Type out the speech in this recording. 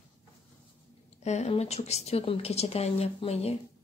Ama çok istiyordum keçeden yapmayı.